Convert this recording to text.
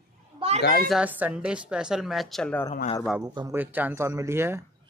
Guys आज Sunday special match चल रहा है और हमारे बाबू को हमको एक चांस और मिली है।